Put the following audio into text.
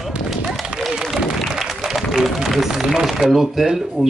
Et plus précisément jusqu'à l'hôtel où